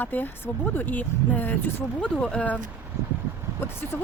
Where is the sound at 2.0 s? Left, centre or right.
Centre.